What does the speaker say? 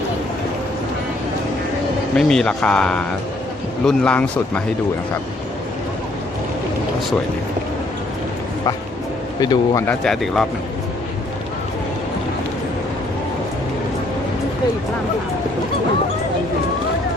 ไม่มีราคา รุ่นล่างสุดมาให้ดูนะครับ ก็สวยดี ไปดู Honda Jazz อีกรอบหนึ่ง